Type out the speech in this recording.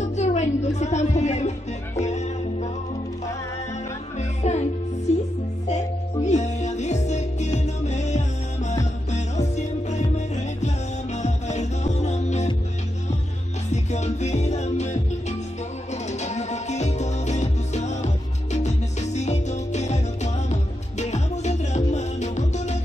The rain, donc c'est pas un problème. 5, 6, 7, 8. Ella dice que no me ama, pero siempre me reclama. Perdóname, así que olvídame. Dame un poquito de tu sabor, te necesito, quiero tu amor. Dejamos el drama, no.